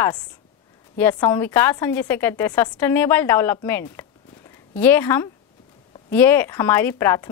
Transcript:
या संविकास हम जिसे कहते हैं सस्टेनेबल डेवलपमेंट, ये हमारी प्राथमिकता।